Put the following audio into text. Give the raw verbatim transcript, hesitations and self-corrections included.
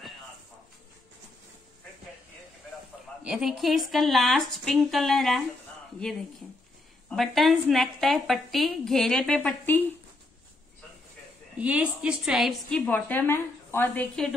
ये देखिए इसका last pink colour है। ये देखिए buttons, neck tie पट्टी, घेरे पे पट्टी। ये इसकी स्ट्राइप्स की बॉटम है। और देखिए।